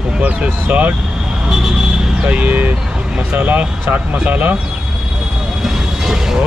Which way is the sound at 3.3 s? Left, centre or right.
Right.